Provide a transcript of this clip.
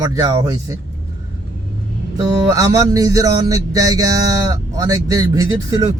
আমার যাওয়া হয়েছে। তো আমার নিজের অনেক জায়গা, অনেক দেশ ভিজিট ছিল।